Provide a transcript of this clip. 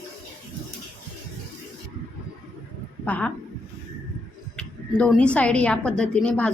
पहा, दोन्ही साईड या पद्धतीने भाजून.